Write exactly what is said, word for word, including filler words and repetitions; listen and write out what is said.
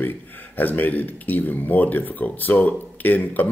Has made it even more difficult. So in.